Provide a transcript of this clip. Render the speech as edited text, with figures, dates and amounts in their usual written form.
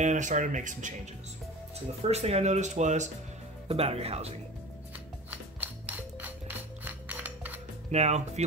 And I started to make some changes. So the first thing I noticed was the battery housing. Now, if you